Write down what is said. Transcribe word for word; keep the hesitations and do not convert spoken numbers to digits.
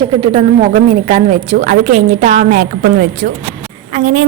ഒക്കെ ഇട്ടിട്ടൊന്ന് മുഖം മിനുക്കാന്ന് വെച്ചു. അത് കഴിഞ്ഞിട്ട് ആ മേക്കപ്പ് ഒന്ന് വെച്ചു. അങ്ങനെ.